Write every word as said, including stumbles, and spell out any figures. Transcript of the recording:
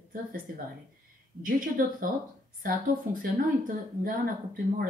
të festivalit. Gjë që do të thotë se ato funksionojnë të, nga ana kuptimore.